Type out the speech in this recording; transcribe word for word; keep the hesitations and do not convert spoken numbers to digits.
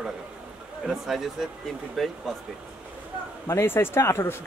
টাকা। এটা সাইজ হচ্ছে তিন ফিট বাই পাঁচ ফিট। মানে এই সাইজটা আঠারোশো।